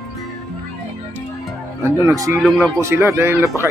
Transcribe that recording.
Ano, nagsilong lang po sila dahil napaka